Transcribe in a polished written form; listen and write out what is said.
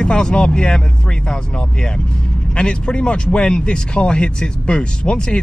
2,000 RPM and 3,000 RPM. And it's pretty much when this car hits its boost. Once it hits